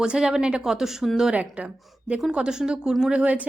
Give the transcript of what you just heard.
বোঝা যাবে না এটা কত সুন্দর একটা। দেখুন কত সুন্দর কুড়মুড়ে হয়েছে।